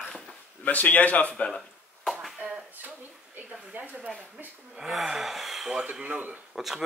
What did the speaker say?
Maar Sin, jij zou even bellen. Ja, sorry, ik dacht dat jij zou bellen. Miscommunicatie. Hoe had ik hem nodig? Wat is gebeurd?